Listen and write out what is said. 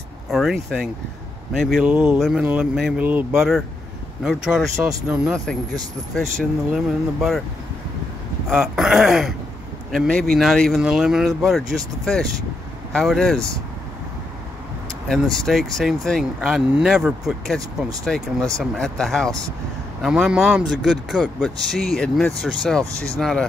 Or anything. Maybe a little lemon, maybe a little butter. No tartar sauce, no nothing. Just the fish and the lemon and the butter. And maybe not even the lemon or the butter, just the fish. How it is. And the steak, same thing. I never put ketchup on the steak unless I'm at the house. Now, my mom's a good cook, but she admits herself she's not a